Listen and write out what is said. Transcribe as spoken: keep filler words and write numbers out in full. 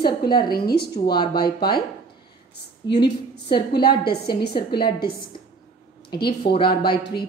Circular ring is two r by pi. Uni circular disc, semicircular disc, it is four r by three.